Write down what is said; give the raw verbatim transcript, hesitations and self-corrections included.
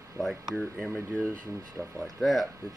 like your images and stuff like that that